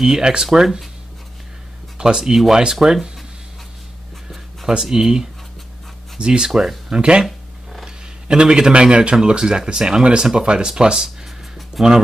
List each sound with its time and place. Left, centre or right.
0.0 s speech: centre
2.0 s speech: centre
4.6 s speech: centre
7.8 s a sound: centre
9.1 s speech: centre